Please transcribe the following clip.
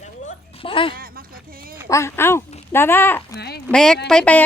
ไป ไปเอาดาด้า แบกไปแบก